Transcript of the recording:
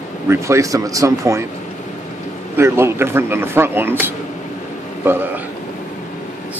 Replace them at some point. They're a little different than the front ones, but.